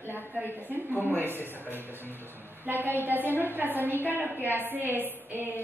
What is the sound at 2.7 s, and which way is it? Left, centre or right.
A woman's voice, right.